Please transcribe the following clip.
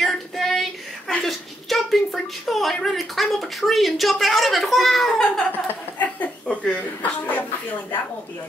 Here today. I'm just jumping for joy, ready to climb up a tree and jump out of it. Wow! Okay. I have a feeling that won't be.